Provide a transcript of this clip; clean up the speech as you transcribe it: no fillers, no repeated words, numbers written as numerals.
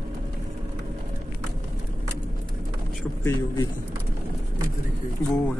छुप गई होगी वो।